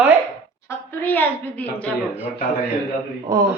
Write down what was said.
সত্তরই আসবে দিন যাবো। ও।